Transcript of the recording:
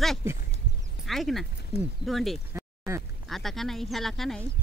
जाय. ऐक ना धोंडे, आता का नाही ह्याला का नाही.